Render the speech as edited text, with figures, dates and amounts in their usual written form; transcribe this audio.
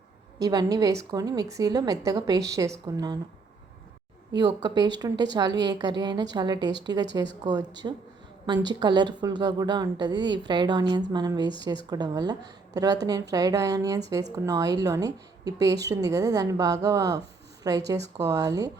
ఇవన్నీ వేసుకొని మిక్సీలో మెత్తగా పేస్ట్ చేసుకున్నాను. ఈ ఒక్క పేస్ట్ ఉంటే చాలు, ఏ కర్రీ అయినా చాలా టేస్టీగా చేసుకోవచ్చు. మంచి కలర్ఫుల్గా కూడా ఉంటుంది ఈ ఫ్రైడ్ ఆనియన్స్ మనం వేస్ట్ చేసుకోవడం వల్ల. తర్వాత నేను ఫ్రైడ్ ఆనియన్స్ వేసుకున్న ఆయిల్లోనే ఈ పేస్ట్ ఉంది కదా, దాన్ని బాగా ఫ్రై చేసుకోవాలి.